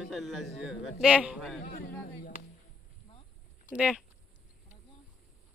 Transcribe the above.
दे दे।